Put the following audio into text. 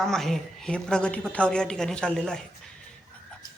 काम आहे हे प्रगतीपथावर या ठिकाणी चाललेलं आहे.